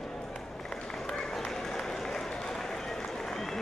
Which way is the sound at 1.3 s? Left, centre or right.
Centre.